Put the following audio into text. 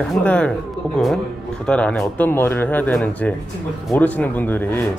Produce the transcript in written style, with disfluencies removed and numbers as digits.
한 달 혹은 두 달 안에 어떤 머리를 해야 되는지 모르시는 분들이.